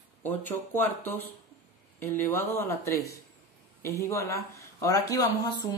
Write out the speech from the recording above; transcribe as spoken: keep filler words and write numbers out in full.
ocho cuartos elevado a la tres es igual a... Ahora aquí vamos a sumar.